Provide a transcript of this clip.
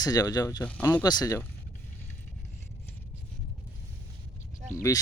যাও যাও যাও, আম্মুর কাছে যাও।